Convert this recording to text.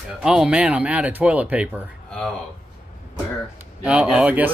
Oh man, I'm out of toilet paper. Oh, where? Yeah, oh, I guess.